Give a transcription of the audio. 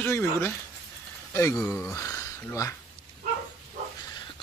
표정이 왜 그래? 에이구, 일로와.